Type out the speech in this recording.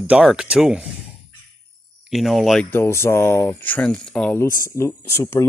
Dark too. You know, like those super.